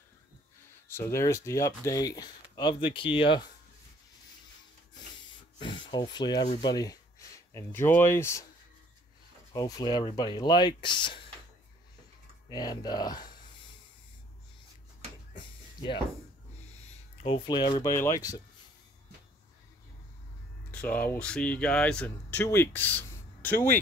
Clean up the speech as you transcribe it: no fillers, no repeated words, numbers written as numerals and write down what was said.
So there's the update of the Kia. Hopefully everybody enjoys. Hopefully everybody likes. And yeah, hopefully everybody likes it. So I will see you guys in 2 weeks. 2 weeks.